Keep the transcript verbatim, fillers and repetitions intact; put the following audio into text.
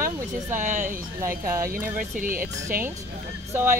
Which is like, like a university exchange. So I